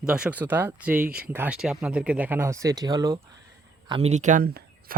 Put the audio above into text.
দর্শক শ্রোতা, যেই ঘাসটি আপনাদেরকে দেখানো হচ্ছে এটি হলো আমেরিকান।